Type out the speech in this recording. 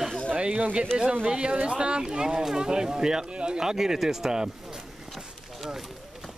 Are you gonna get this on video this time? Yeah, I'll get it this time.